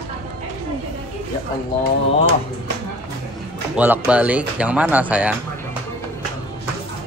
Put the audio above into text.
Ya Allah. Bolak-balik yang mana sayang?